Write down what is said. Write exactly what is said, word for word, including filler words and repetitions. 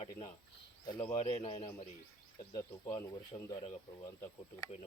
నాటిన తెల్లవారే నాయన మరి పెద్ద తుఫాను వర్షం ద్వారా ప్రభు అంతా కొట్టుకుపోయిన.